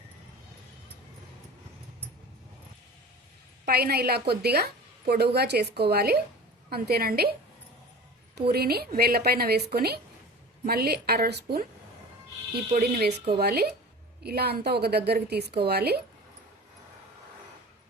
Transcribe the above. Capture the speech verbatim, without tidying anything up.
పైన ఇలా కొద్దిగా పొడవుగా చేసుకోవాలి. అంతేనండి. పూరీని వేళ్ళపైన వేసుకొని మళ్ళీ అర స్పూన్ ఈ పొడిని వేసుకోవాలి. ఇలా అంతా ఒక దగ్గరికి తీసుకోవాలి.